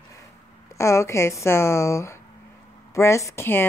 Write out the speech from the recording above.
Oh, okay, so breast cancer.